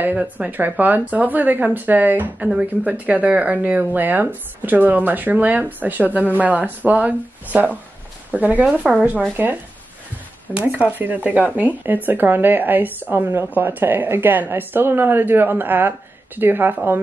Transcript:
That's my tripod. So hopefully they come today and then we can put together our new lamps, which are little mushroom lamps. I showed them in my last vlog. So we're gonna go to the farmer's market. And my coffee that they got me. It's a grande iced almond milk latte. Again, I still don't know how to do it on the app to do half almond